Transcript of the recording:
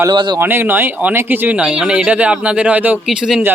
ভালোবাসা অনেক নয়, অনেক কিছুই নয়, মানে এটাতে আপনাদের হয়তো কিছুদিন।